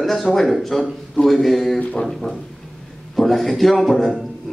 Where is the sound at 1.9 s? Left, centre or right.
Centre.